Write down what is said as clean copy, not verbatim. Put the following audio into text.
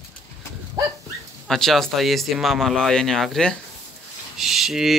Aceasta este mama la aia neagră și